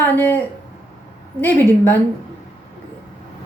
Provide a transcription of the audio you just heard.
Yani ne bileyim ben.